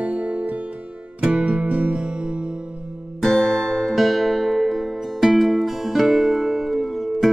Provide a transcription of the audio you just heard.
(no speech)